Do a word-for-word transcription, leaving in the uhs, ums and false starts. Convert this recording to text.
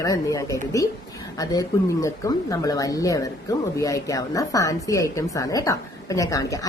എന്ന് ഞാൻ കരുതി. അത് കുഞ്ഞുങ്ങൾക്കും നമ്മൾ വലിയവർക്കും ഉപയോഗിക്കാവുന്ന ഫാൻസി ഐറ്റംസ് ആണ് കേട്ടോ. അപ്പൊ ഞാൻ കാണിക്കാം.